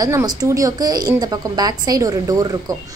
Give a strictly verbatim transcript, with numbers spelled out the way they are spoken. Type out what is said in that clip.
நம்ம ஸ்டூடியோக்கு இந்த பக்கம் பேக் சைடு ஒரு டோர் இருக்கும்.